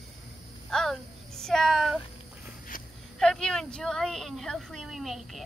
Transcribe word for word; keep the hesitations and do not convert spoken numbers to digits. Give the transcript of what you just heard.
Um, so hope you enjoy and hopefully we make it.